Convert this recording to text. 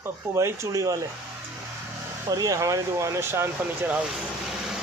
पप्पू भाई चूड़ी वाले। और ये हमारी दुकान है शान फर्नीचर हाउस।